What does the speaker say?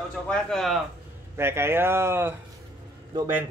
Cho các bác về cái độ bền.